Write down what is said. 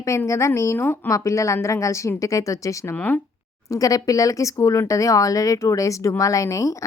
అయిపోయింది కదా, నేను మా పిల్లలందరం కలిసి ఇంటికైతే వచ్చేసినాము. ఇంకా రేపు పిల్లలకి స్కూల్ ఉంటుంది. ఆల్రెడీ 2 డేస్ డుమ్మాలు అయినాయి.